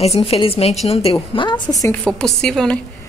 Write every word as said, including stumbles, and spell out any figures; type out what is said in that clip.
Mas infelizmente não deu. Mas assim que for possível, né?